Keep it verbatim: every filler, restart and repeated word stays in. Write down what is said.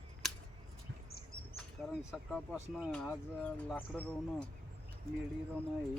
कारण सकाळपासनं आज लाकडं रोवणं, मेढी रोवणं हे.